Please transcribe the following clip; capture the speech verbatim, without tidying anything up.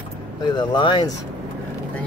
Look at the lines.